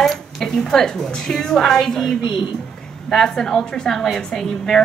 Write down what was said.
If you put 2 IDV, that's an ultrasound way of saying you